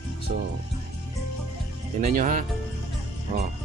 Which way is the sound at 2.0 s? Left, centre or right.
Right.